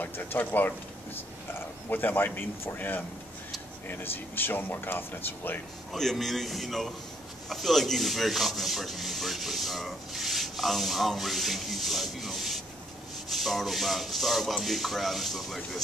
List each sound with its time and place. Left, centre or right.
0.0 s speech: left
1.9 s speech: left
4.0 s speech: left
5.9 s speech: centre